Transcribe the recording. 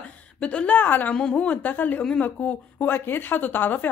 بتقول لها على العموم هو انتقل لأوميماكو وأكيد حتتعرفي.